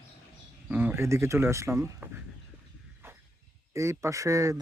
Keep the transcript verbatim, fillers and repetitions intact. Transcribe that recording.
এদিকে চলে আসলাম। এই পাশে।